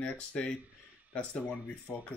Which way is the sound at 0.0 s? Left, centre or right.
Left.